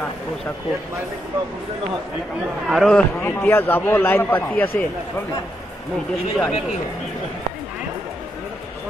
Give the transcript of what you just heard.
চাকো। আৰু এতিয়া যাব, লাইন পাতি আছে। ভিডিঅ' চিডিঅ' আহিব।